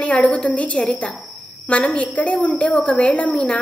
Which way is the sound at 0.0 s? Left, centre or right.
Left.